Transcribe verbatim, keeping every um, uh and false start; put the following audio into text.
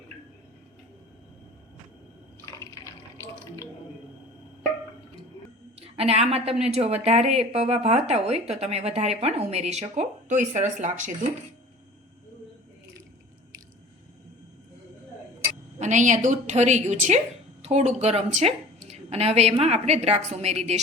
અને આમાં તમને જો વધારે પૌવા ભાવતા હોય તો તમે વધારે પણ ઉમેરી શકો, તોય સરસ લાગશે દૂધ. અને અહીંયા દૂધ ઠરી ગયું છે, થોડુંક ગરમ છે. અને હવે એમાં આપણે દ્રાક્ષ ઉમેરી દઈશું.